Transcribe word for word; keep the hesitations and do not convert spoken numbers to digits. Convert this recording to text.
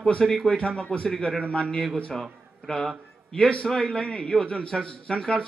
कसरी कोही ठाउँमा कसरी गरेर मानिएको छ र यसलाई नै यो जुन संस्कार।